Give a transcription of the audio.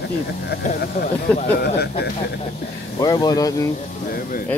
Teeth. Worry about nothing. Yeah, man.